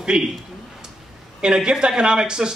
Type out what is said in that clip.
Fee. In a gift economic system,